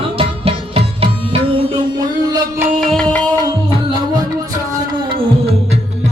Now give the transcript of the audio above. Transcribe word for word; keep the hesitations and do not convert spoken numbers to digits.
మూడు ముళ్ళకు తల వంచాను.